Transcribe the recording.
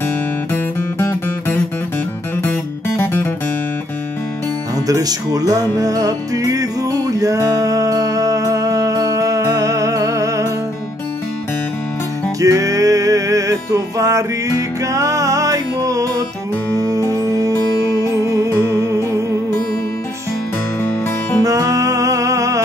Άντρες χολάνε απ' τη δουλειά και το βαρύ καημό τους να